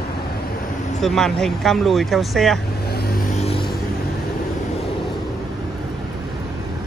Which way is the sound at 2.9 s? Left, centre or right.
Left.